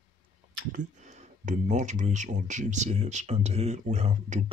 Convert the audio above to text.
Okay, the North Bridge or GMCH, and here we have the